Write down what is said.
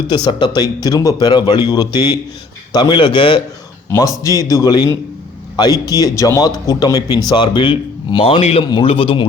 சட்டத்தை திரும்ப பெற வலியுறுத்தி தமிழக மஸ்ஜிதுகளின் ஐக்கிய ஜமாத் கூட்டமைப்பின் சார்பில் மாநிலம் முழுவதும்.